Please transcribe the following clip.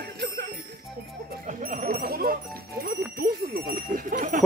この後どうすんのかな。